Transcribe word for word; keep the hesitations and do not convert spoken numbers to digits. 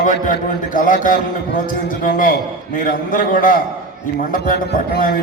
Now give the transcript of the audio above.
కాబట్టి అటువంటి కళాకారులను ప్రోత్సహించడంలో మీరందరూ కూడా ఈ మండపేట పట్టణాన్ని.